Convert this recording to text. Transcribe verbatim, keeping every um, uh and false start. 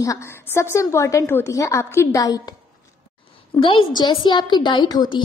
हाँ, सबसे इम्पॉर्टेंट होती है आपकी डाइट। गाइस, जैसी आपकी डाइट होती है।